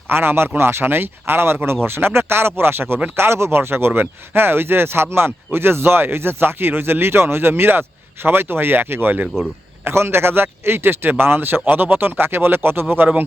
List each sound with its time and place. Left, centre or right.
0.1 s speech: right
9.8 s speech: right